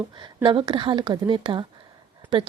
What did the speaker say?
నవగ్రహాలకు అధినేత.